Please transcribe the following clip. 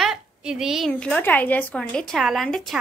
ఇది ఇంట్లో ట్రై చేసుకోండి, చాలా అంటే చాలా.